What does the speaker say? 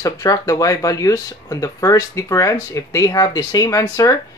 Subtract the y values on the first difference. If they have the same answer,